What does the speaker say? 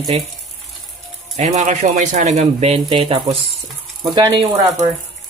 Ayan mga ka-siomay, sa halagang 20. Tapos, magkano yung wrapper?